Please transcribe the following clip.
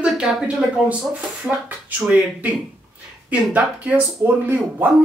The capital accounts are fluctuating, in that case only one